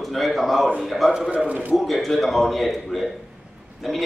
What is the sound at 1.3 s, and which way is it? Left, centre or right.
Speech, right.